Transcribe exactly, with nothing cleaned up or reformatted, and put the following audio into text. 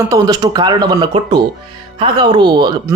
ಅಂತ ಒಂದಷ್ಟು ಕಾರಣವನ್ನು ಕೊಟ್ಟು ಆಗ ಅವರು.